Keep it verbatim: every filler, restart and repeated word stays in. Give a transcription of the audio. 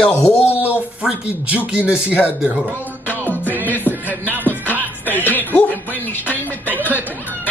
That whole little freaky jukiness he had there. Hold on. Ooh. And when he stream it, they clipping.